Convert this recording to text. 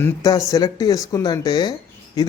ఎంత సెలెక్ట్ చేసుకుందంటే ఇది.